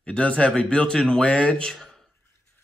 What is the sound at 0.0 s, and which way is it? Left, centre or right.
Speech, left.